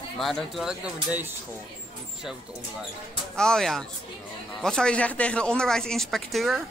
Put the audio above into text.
Maar dan toen had ik het over deze school, niet per se over het onderwijs. Oh ja. Wat zou je zeggen tegen de onderwijsinspecteur?